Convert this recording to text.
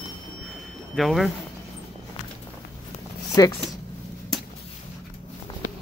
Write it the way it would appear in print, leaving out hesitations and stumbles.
Dover. 6.